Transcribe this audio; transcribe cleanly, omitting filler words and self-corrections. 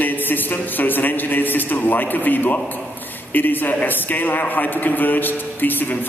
System, so it's an engineered system like a vBlock. It is a scale-out hyper-converged piece of